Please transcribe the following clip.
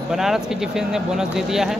बनारस की डिफेंस ने बोनस दे दिया है।